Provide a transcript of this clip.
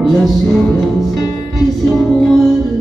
Las horas que se han muerto.